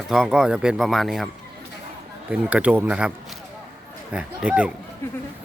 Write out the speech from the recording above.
ทองก็จะเป็นประมาณนี้ครับ เป็นกระโจมนะครับ นะเด็กๆ